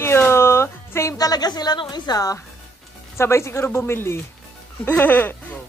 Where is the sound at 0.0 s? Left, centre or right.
Centre.